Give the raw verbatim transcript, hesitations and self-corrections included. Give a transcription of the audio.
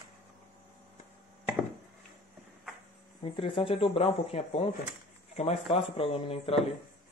O interessante é dobrar um pouquinho a ponta, fica mais fácil para a lâmina entrar ali.